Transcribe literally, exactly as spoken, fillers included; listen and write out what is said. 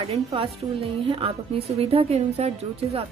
And fast rule नहीं है, आप अपनी सुविधा के अनुसार जो चीज़ आप।